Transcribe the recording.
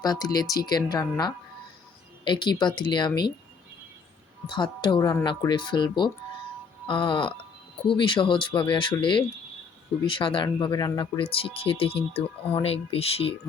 পাতিলে চিকেন রান্না, একই পাতিলে আমি ভাতটাও রান্না করে ফেলবো। খুবই সহজভাবে আসলে খুবই সাধারণভাবে রান্না করেছি, খেতে কিন্তু অনেক বেশি।